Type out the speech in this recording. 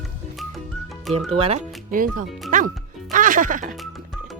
เตรียมตัวนะหนึ่งสองตั้ม